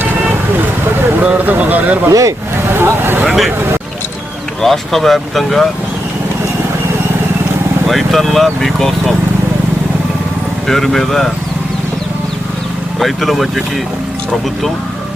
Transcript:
రండి. రాష్ట్ర వ్యాప్తంగా రైతన్న మీకోసం పేరు మీద రైతుల మధ్యకి ప్రభుత్వం.